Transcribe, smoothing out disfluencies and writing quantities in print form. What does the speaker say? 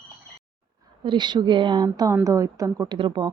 ರಿಶುಗೆ ಅಂತ ಒಂದು ಇದು ತಂದು ಕೊಟ್ಟಿದ್ರು ಬಾಕ್ಸ್.